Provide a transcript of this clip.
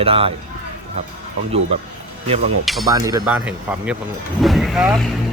ได้นะครับ ต้องอยู่แบบเงียบสงบเพราะบ้านนี้เป็นบ้านแห่งความเงียบสงบสวัสดีครับ